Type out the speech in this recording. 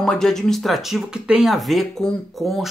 De administrativo que tem a ver com